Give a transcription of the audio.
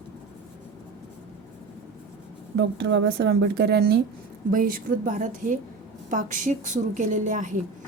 Doctor Babasaheb Ambedkar यांनी बहिष्कृत भारत हे पाक्षिक सुरू केलेले आहे.